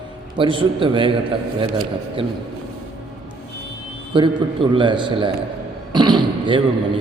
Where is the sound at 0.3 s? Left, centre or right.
Right.